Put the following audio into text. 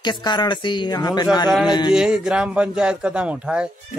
किस कारण से यहाँ पे कारण ये है, ग्राम पंचायत कदम उठाए।